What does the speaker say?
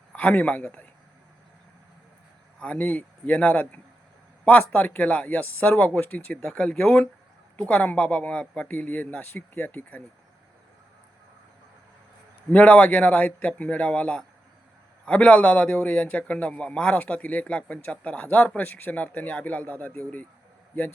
हमी मागत आहे. आणि येणाऱ्या 5 तारखेला या सर्व गोष्टींची दखल घेऊन तुकाराम बाबा पाटील हे नाशिक या ठिकाणी मेळावा घेणार आहेत. त्या मेळाव्याला अभिलाल दादा देवरे यांच्याकडनं महाराष्ट्रातील 1,75,000 प्रशिक्षणार्थ्यांनी अभिलाल दादा देवरे यांच्या.